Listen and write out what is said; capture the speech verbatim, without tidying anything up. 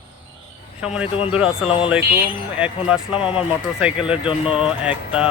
সম্মানিত বন্ধুরা, আসসালামু আলাইকুম। এখন আসলাম আমার মোটরসাইকেলের জন্য একটা।